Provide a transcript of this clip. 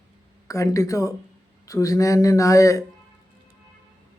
కంటితో చూసినవన్నీ నాయే.